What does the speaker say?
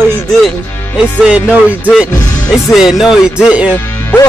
He didn't. They said no, he didn't. They said no, he didn't. Boy.